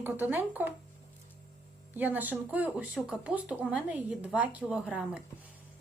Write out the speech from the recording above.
Тоненько я нашинкую усю капусту, у мене її 2 кілограми.